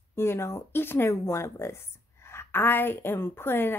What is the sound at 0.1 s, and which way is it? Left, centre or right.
A woman's voice, left.